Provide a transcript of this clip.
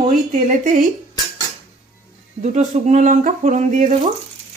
ওই তেলেতেই দুটো শুকনো লঙ্কা ফোড়ন দিয়ে দেবো।